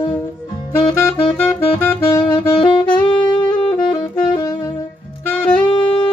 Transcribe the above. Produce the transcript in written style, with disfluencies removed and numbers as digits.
(no speech)